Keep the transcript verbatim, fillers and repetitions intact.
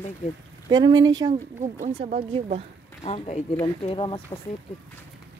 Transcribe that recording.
Pero mini siyang gubon sa Bagyo ba? Ah, kay delantera mas Pacific.